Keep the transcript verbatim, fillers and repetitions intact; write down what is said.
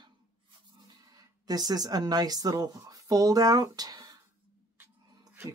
This is a nice little fold out. You